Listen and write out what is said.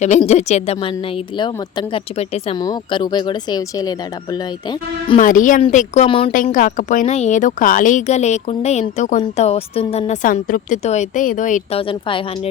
Enjoy చేద్దామన్న ఇదిలో మొత్తం ఖర్చు పెట్టేశాము. ఒక్క రూపాయి కూడా సేవ్ చేయలేదు ఆ డబ్బుల్లో అయితే. మరీ అంత ఎక్కువ అమౌంట్ ఏం కాకపోయినా ఏదో ఖాళీగా లేకుండా ఎంతో కొంత వస్తుందన్న సంతృప్తితో అయితే ఏదో 8500.